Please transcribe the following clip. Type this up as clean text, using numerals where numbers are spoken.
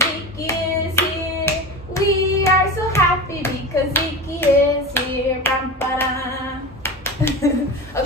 Zeke is here. We are so happy because Zeke is here. Bum, ba-da.